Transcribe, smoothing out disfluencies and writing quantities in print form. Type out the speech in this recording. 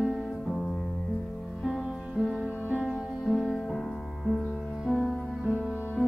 (no speech)